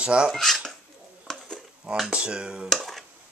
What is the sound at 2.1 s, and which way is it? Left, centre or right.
Speech, centre.